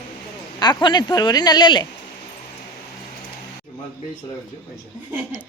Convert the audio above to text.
આખો ને જ ભરવો રીના, લે લે. મારે બે ચડાવેલ છે પૈસા.